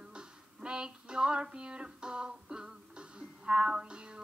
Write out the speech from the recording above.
Make your beautiful oops. How you.